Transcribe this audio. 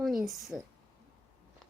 인스.